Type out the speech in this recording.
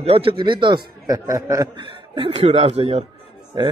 De 8 kilitos. El jurado, señor.